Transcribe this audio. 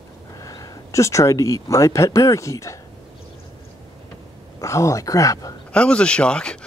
Just tried to eat my pet parakeet. Holy crap. That was a shock.